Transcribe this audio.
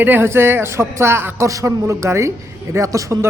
এটা হচ্ছে সবচেয়ে আকর্ষণমূলক গাড়ি, এটা এত সুন্দর।